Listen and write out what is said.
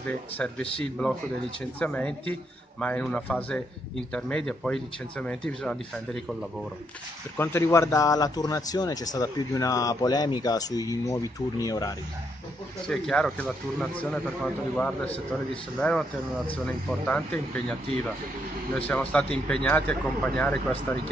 Serve sì il blocco dei licenziamenti, ma in una fase intermedia, poi i licenziamenti bisogna difenderli col lavoro. Per quanto riguarda la turnazione c'è stata più di una polemica sui nuovi turni e orari. Sì, è chiaro che la turnazione per quanto riguarda il settore di Selvaria è una turnazione importante e impegnativa. Noi siamo stati impegnati a accompagnare questa richiesta.